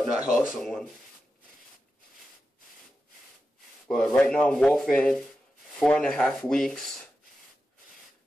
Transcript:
Not help someone. But right now I'm wolfing 4.5 weeks.